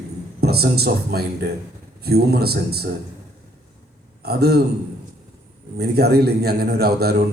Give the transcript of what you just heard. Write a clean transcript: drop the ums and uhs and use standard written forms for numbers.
Presence of mind, humour sense, അത് എനിക്കറിയില്ല ഇനി അങ്ങനെ ഒരു അവതാരം.